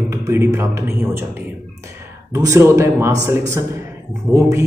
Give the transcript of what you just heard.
तो पीढ़ी प्राप्त नहीं हो जाती है। दूसरा होता है मास सिलेक्शन, वो भी।